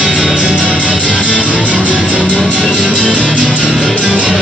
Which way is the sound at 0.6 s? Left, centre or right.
Right.